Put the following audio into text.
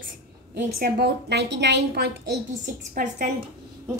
It's about 99.86% in